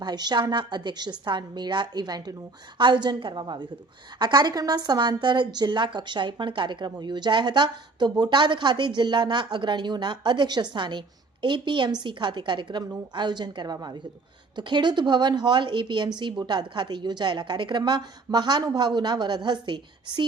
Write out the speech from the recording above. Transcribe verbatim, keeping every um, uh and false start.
ભાઈ શાહના અધ્યક્ષ સ્થાન મેળા ઇવેન્ટનું આયોજન કરવામાં આવ્યું હતું. આ કાર્યક્રમના સમાંતર જિલ્લા કક્ષાએ પણ કાર્યક્રમો યોજાયા હતા. તો બોટાદ ખાતે જિલ્લાના અગ્રણીઓના અધ્યક્ષ સ્થાને એપીએમસી ખાતે કાર્યક્રમનું આયોજન કરવામાં આવ્યું હતું. તો ખેડૂત ભવન હોલ, એપીએમસી બોટાદ ખાતે યોજાયેલા કાર્યક્રમમાં મહાનુભાવોના વરદ હસ્તે સી.